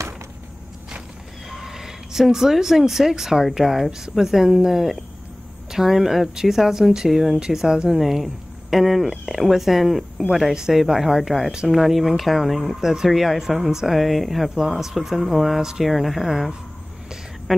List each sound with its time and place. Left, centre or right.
1.5 s speech: centre
7.5 s speech: centre
8.0 s speech: centre
10.5 s speech: centre
12.8 s speech: centre